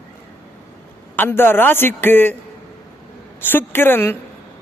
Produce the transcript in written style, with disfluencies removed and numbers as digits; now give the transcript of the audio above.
அந்த ராசிக்கு சுக்கிரன்.